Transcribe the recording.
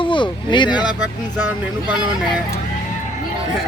నువ్వు ఎలా పట్టింది సార్, నేను పనునే.